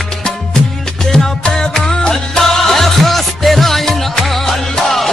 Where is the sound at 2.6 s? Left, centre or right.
Centre.